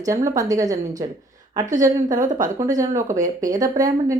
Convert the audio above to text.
జన్మలో పందిగా జన్మించాడు. అట్లు జరిగిన తర్వాత 11వ జన్మలో ఒక పేద బ్రాహ్మణుడి.